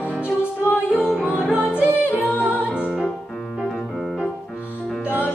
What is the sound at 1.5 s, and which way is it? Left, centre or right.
Music, right.